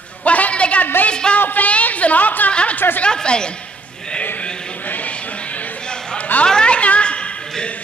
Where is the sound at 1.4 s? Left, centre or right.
Left.